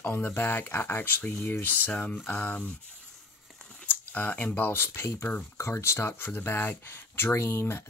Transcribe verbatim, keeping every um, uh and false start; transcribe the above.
On the back, I actually used some um, uh, embossed paper cardstock for the back. Dream,